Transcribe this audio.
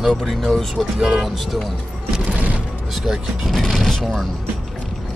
Nobody knows what the other one's doing. This guy keeps beating his horn.